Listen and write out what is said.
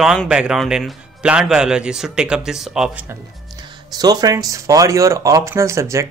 Strong background in plant biology should take up this optional. So friends, for your optional subject,